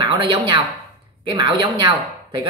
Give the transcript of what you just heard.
Mẫu nó giống nhau, cái mẫu giống nhau thì có.